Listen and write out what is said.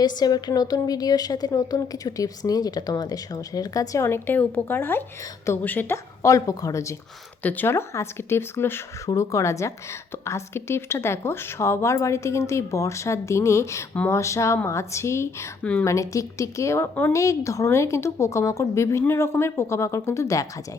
এসছে আবার একটা নতুন ভিডিওর সাথে নতুন কিছু টিপস নিয়ে, যেটা তোমাদের সংসারের কাছে অনেকটাই উপকার হয়, তবু সেটা অল্প খরচে। তো চলো আজকে টিপসগুলো শুরু করা যাক। তো আজকে টিপসটা দেখো, সবার বাড়িতে কিন্তু এই বর্ষার দিনে মশা, মাছি, মানে টিকটিকে অনেক ধরনের কিন্তু পোকামাকড়, বিভিন্ন রকমের পোকামাকড় কিন্তু দেখা যায়।